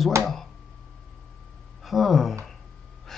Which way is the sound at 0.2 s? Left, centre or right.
Right.